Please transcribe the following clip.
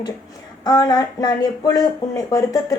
ஆனால் நான் எப்பொழுதும் உன்னை வருத்தத்திற்கு.